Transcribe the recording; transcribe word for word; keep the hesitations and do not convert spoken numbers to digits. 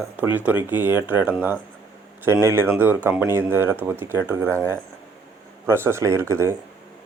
தொழில்துறைக்கு ஏற்ற இடம்தான். சென்னையிலிருந்து ஒரு கம்பெனி இந்த இடத்த பற்றி கேட்டிருக்கிறாங்க. ப்ராசஸில் இருக்குது.